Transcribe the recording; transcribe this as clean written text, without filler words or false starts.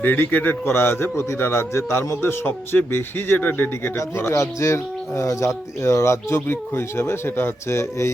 Dedicated করা আছে প্রতিটা রাজ্যে, তার মধ্যে সবচেয়ে বেশি যেটা ডেডিকেটেড করা রাজ্যের রাজ্য বৃক্ষ হিসেবে সেটা হচ্ছে এই।